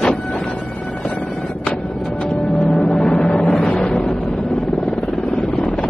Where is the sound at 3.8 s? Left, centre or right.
Centre.